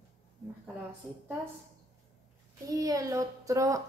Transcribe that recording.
Unas calabacitas. Y el otro